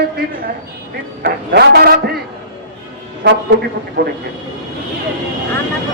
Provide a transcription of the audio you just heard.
রাতারাতি সব কোটিপতি বনে গিয়েছে।